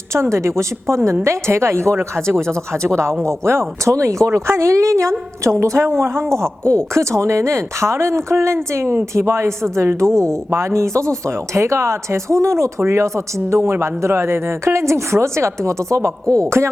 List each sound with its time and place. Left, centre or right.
0.1 s a woman's voice: right
16.6 s speech: right